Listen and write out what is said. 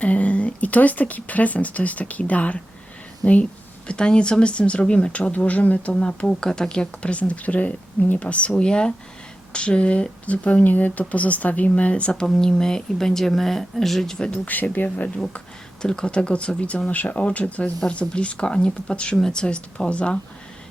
I to jest taki prezent, to jest taki dar. No i pytanie, co my z tym zrobimy? Czy odłożymy to na półkę, tak jak prezent, który mi nie pasuje, czy zupełnie to pozostawimy, zapomnimy i będziemy żyć według siebie, według tylko tego, co widzą nasze oczy, co jest bardzo blisko, a nie popatrzymy, co jest poza.